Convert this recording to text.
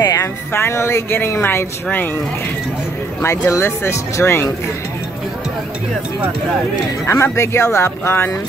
Okay, I'm finally getting my drink, my delicious drink. I'm gonna big y'all up on